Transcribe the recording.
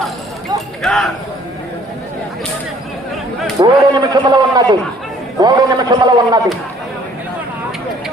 3 నిమిషములు ఉన్నది. 3 నిమిషములు ఉన్నది.